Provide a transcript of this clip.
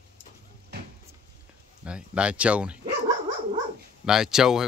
Đấy, đai trâu này. Đai trâu hay.